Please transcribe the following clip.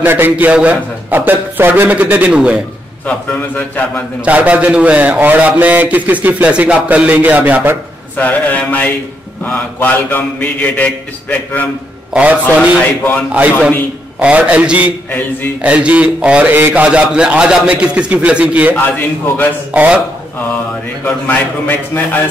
Attend किया हुआ है। अब तक सॉफ्टवेयर में कितने दिन हुए हैं? सॉफ्टवेयर में सर 4-5 दिन। 4-5 दिन हुए हैं। और आपने किस किस की फ्लैशिंग आप कर लेंगे आप यहाँ पर? Sir MI, Qualcomm, MediaTek, Spreadtrum और सोनी, आईफोन और LG। और एक आज आपने किस किस की फ्लैशिंग की है? आज इनफोकस और एक और माइक्रोमैक्स में।